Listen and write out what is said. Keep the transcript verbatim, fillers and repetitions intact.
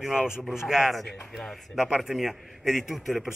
Di nuovo su Bruce Garage, Grazie, grazie. Da parte mia e di tutte le persone.